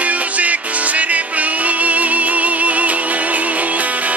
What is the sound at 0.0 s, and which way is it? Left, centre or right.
Music, right.